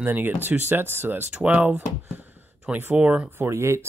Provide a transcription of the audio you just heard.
And then you get two sets, so that's 12, 24, 48,